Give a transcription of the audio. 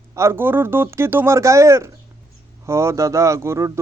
আর গরুর দুধ কি তোমার গায়ের? হ দাদা, গরুর।